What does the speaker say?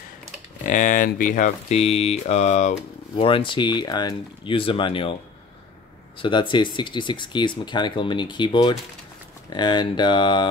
And we have the warranty and user manual. So that's a 66 keys mechanical mini keyboard. And